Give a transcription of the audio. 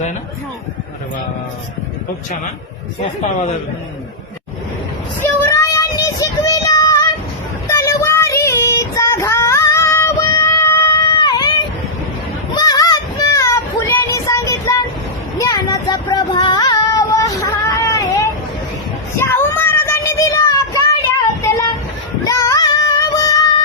आहे ना? अरे वा, खूप छान हा, मस्त आवाज आहे. शिवरायांनी शिकविला तलवारीचा घाव आहे. महात्मा फुल्यांनी सांगितलं ज्ञानाचा प्रभाव आहे. शाहू महाराजांनी दिला आखाड्यातला डाव.